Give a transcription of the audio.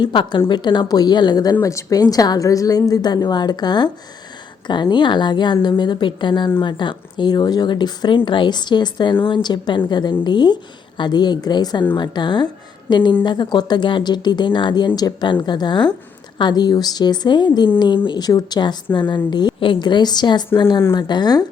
పక్కన పెట్టిన పొయ్యి ఎలాగదని మర్చిపోయాను, చాలా రోజులైంది దాన్ని వాడక. కానీ అలాగే అందం మీద పెట్టాను అనమాట. ఈరోజు ఒక డిఫరెంట్ రైస్ చేస్తాను అని చెప్పాను కదండి, అది ఎగ్ రైస్ అనమాట. నేను ఇందాక కొత్త గ్యాడ్జెట్ ఇదే నాది అని చెప్పాను కదా, అది యూస్ చేసే దీన్ని షూట్ చేస్తున్నానండి. ఎగ్ రైస్ చేస్తున్నాను అనమాట.